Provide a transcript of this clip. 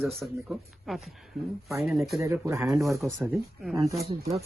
వస్తుంది మీకు. పైన నెక్ దగ్గర పూర హ్యాండ్ వర్క్ వస్తుంది. కాంట్రాస్ట్.